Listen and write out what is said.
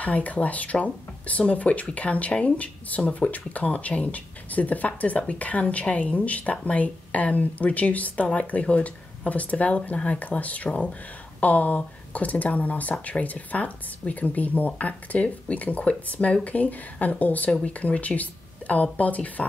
High cholesterol, some of which we can change, some of which we can't change. So the factors that we can change that might reduce the likelihood of us developing a high cholesterol are cutting down on our saturated fats, we can be more active, we can quit smoking, and also we can reduce our body fat.